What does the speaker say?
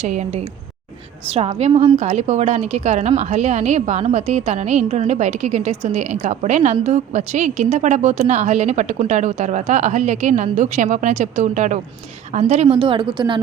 చేయండి. శ్రావ్య మొహం కాలిపోవడానికి కారణం అహల్య అని భానుమతి తనని ఇంట్లో నుండి బయటికి గెంటేస్తుంది. ఇంకా అప్పుడే నందు వచ్చి కింద పడబోతున్న అహల్యని పట్టుకుంటాడు. తర్వాత అహల్యకి నందు క్షమాపణ చెప్తూ ఉంటాడు. అందరి ముందు అడుగుతున్నాను.